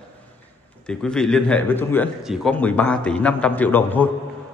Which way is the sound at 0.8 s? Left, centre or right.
Centre.